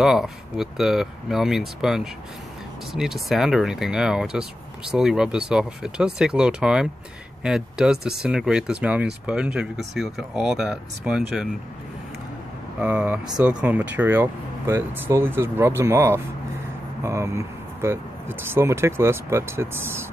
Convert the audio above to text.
Off with the melamine sponge. Doesn't need to sand or anything now. Just slowly rub this off. It does take a little time, and it does disintegrate this melamine sponge. As you can see, look at all that sponge and silicone material, but it slowly just rubs them off. But it's slow, meticulous, but it's